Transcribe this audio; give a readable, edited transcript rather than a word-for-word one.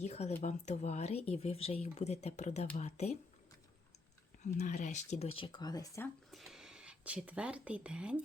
Їхали вам товари, і ви вже їх будете продавати. Нарешті дочекалися. Четвертий день.